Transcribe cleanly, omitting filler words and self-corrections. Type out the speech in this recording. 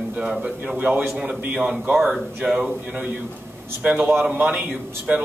But you know, we always want to be on guard, Joe. You know, you spend a lot of money, you spend